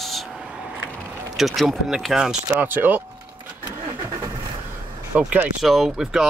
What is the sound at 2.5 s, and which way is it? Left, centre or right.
Speech, right.